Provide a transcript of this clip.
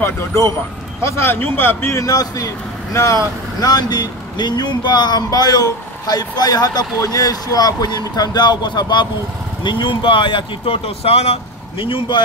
Dodoma. Sasa nyumba ya Billnass na Nandy ni nyumba ambayo haifai hata kuonyeshwa kwenye mitandao kwa sababu ni nyumba ya kitoto sana, ni nyumba.